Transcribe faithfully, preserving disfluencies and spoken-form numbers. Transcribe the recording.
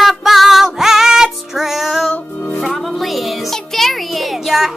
It's true. Probably is. It very is. Your